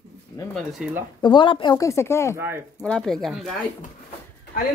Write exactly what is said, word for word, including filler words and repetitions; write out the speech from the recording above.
Lembra desse lá? Eu vou lá. É o que você quer? Um garfo. Vou lá pegar. Um garfo.